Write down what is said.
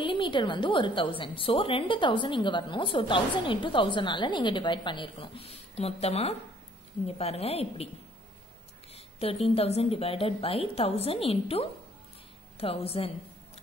Millimetre வந்து ஒரு 1000. So 2000 இங்கே வரணும். ஸோ 1000 இன்ட்டு 1000ஆல நீங்கள் டிவைட் பண்ணியிருக்கணும். மொத்தமாக இங்கே பாருங்க, இப்படி 13,000 divided by 1000 into 1000.